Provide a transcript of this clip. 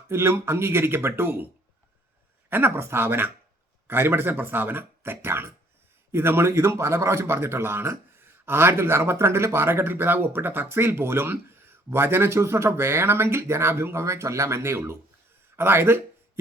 അംഗീകരിക്കപ്പെട്ടു എന്ന പ്രസ്താവന, കാര്യമടിസ്ഥാന പ്രസ്താവന തെറ്റാണ്. ഇത് നമ്മൾ ഇതും പല പ്രാവശ്യം പറഞ്ഞിട്ടുള്ളതാണ്. 1962 പാറക്കെട്ടിൽ പിതാവ് ഒപ്പിട്ട തക്സയിൽ പോലും വചന ശുശ്രൂഷ വേണമെങ്കിൽ ജനാഭിമുഖമായി ചൊല്ലാമെന്നേ ഉള്ളൂ. അതായത്